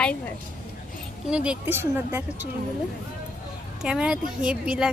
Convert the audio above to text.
Driver কিন্তু দেখতে সুন্দর, দেখো চুলগুলো ক্যামেরাতে হেভি।